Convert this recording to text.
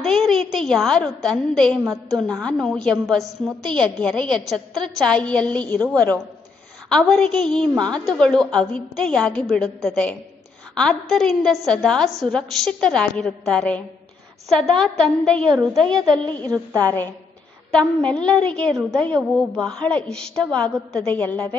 ಅದೇ ರೀತಿ ಯಾರು ತಂದೆ ಮತ್ತು ನಾನು ಎಂಬ ಸ್ಮೃತಿಯ ಗೆರೆಯ ಛತ್ರಛಾಯೆಯಲ್ಲಿ ಇರುವರೋ ಅವರಿಗೆ ಈ ಮಾತುಗಳು ಅವಿದ್ಯೆಯಾಗಿ ಬಿಡುತ್ತದೆ. ಆದ್ದರಿಂದ ಸದಾ ಸುರಕ್ಷಿತರಾಗಿರುತ್ತಾರೆ, ಸದಾ ತಂದೆಯ ಹೃದಯದಲ್ಲಿ ಇರುತ್ತಾರೆ. ತಮ್ಮೆಲ್ಲರಿಗೆ ಹೃದಯವು ಬಹಳ ಇಷ್ಟವಾಗುತ್ತದೆಯಲ್ಲವೇ?